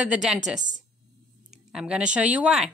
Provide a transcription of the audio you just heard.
To the dentist. I'm going to show you why.